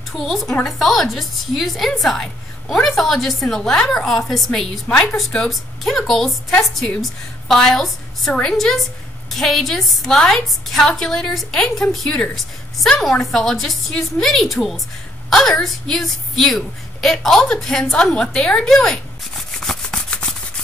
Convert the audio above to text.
Tools ornithologists use inside. Ornithologists in the lab or office may use microscopes, chemicals, test tubes, vials, syringes, cages, slides, calculators, and computers. Some ornithologists use many tools. Others use few. It all depends on what they are doing.